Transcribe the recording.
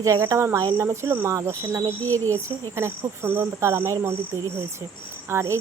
জায়গাটা আমার মায়ের নামে ছিল, মা আদর্শের নামে দিয়ে দিয়েছে। এখানে খুব সুন্দর তারা মায়ের মন্দির তৈরি হয়েছে। আর এই।